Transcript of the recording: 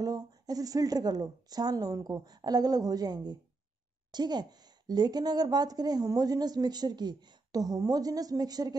लो या फिर फिल्टर कर लो, छान लो उनको, अलग अलग हो जाएंगे, ठीक है। लेकिन अगर बात करें होमोजेनस मिक्सचर की, तो होमोजेनस मिक्सचर के